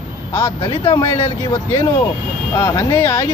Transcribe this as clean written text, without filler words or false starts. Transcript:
ಆ ದಲಿತ ಮಹಿಳೆಯರಿಗೆ ಇವತ್ತೇನು ಅನ್ಯಾಯ ಆಗಿದೆ.